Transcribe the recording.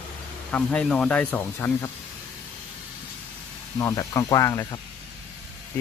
ทำให้นอนได้2ชั้นครับ นอนแบบกว้างๆเลยครับ